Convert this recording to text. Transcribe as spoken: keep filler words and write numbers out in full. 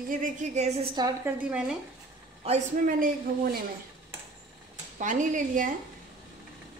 ये देखिए gas start कर दी मैंने और इसमें मैंने एक भगोने में पानी ले लिया है।